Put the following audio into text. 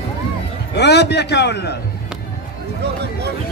Bekovlar.